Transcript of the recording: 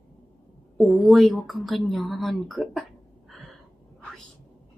Uy, huwag kang ganyan, girl. Uy.